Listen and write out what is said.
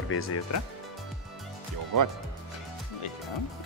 Bézétre. Jó volt? Igen.